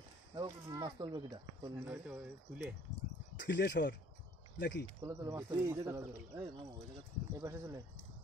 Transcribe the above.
মাছ তুলবে কিটা? তুলে তুলে সর নাকি? তোলো তোলো মাছ তুলে। এই পাশে চলে।